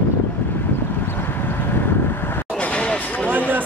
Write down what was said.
Kolay gelsin.